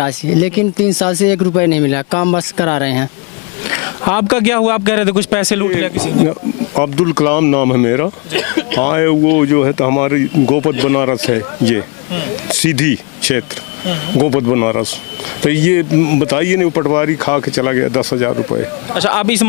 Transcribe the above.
राशि, लेकिन 3 साल से 1 रुपये नहीं मिला, काम बस करा रहे हैं। आपका क्या हुआ? आप कह रहे थे कुछ पैसे लूट लिया किसी ने। अब्दुल कलाम नाम है मेरा। हाँ, वो जो है तो हमारी गोपद बनारस है, ये सीधी क्षेत्र गोपद बनारस। तो ये बताइए नहीं, वो पटवारी खा के चला गया 10,000 रुपये। अच्छा, आप इस